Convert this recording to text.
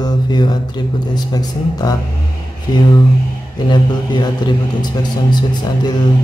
View attribute inspection, tap view, enable view attribute inspection switch until.